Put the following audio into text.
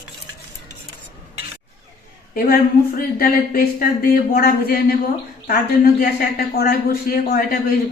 এবার মুসুরির ডালের পেস্টটা দিয়ে বড়া ভেজে নেব। তার জন্য গ্যাসে একটা কড়াই বসিয়ে কড়াইটা বেশ